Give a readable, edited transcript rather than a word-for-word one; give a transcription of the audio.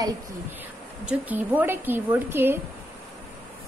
की। जो कीबोर्ड है, कीबोर्ड के।